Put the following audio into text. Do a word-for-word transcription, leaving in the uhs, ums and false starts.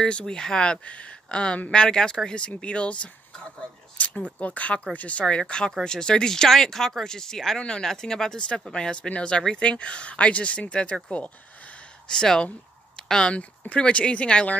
We have um, Madagascar hissing beetles. Cockroaches. Well, cockroaches. Sorry, they're cockroaches. They're these giant cockroaches. See, I don't know nothing about this stuff, but my husband knows everything. I just think that they're cool. So, um, pretty much anything I learn.